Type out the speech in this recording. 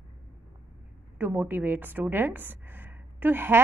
To motivate students to have